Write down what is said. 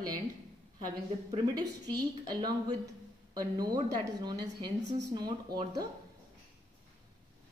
Island having the primitive streak along with a node that is known as Hensen's node or the